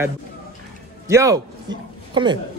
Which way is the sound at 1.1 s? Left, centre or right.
Centre.